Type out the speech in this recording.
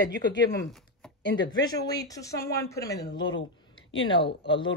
You could give them individually to someone, put them in a little, you know, a little.